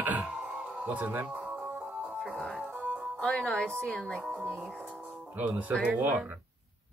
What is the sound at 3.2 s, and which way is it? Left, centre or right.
A woman's voice, centre.